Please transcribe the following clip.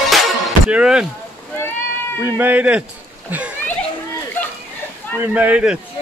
Kieran, we made it. We made it.